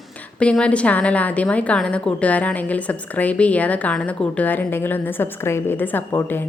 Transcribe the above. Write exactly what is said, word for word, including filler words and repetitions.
അപ്പോൾ നിങ്ങളെന്റെ ചാനൽ ആദ്യമായി കാണുന്ന കൂട്ടുകാരാണെങ്കിൽ, സബ്സ്ക്രൈബ് ചെയ്യാതെ കാണുന്ന കൂട്ടുകാരുണ്ടെങ്കിൽ ഒന്ന് സബ്സ്ക്രൈബ് ചെയ്ത് സപ്പോർട്ട് ചെയ്യണം.